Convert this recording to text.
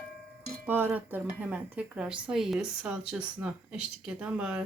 Baharatlarımı hemen tekrar sayayım. Salçasına eşlik eden baharat.